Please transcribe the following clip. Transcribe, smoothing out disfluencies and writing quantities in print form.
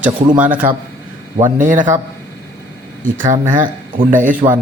จากคุรุมะนะครับ วันนี้นะครับ อีกคันนะฮะ Hyundai H1